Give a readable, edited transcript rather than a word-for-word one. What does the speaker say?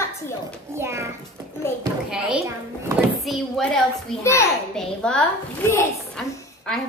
Teal. Yeah, maybe. Okay. Let's see what else we have. Bayla. Yes. I have